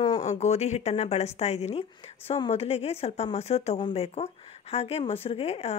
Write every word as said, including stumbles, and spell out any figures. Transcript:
ಗೋಧಿ ಹಿಟ್ಟನ್ನು ಬಳಸ್ತಾ ಇದ್ದೀನಿ. ಸೊ ಮೊದಲಿಗೆ ಸ್ವಲ್ಪ ಮೊಸರು ತೊಗೊಬೇಕು. ಹಾಗೆ ಮೊಸರಿಗೆ.